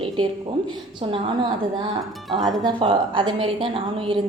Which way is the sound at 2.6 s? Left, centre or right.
Right.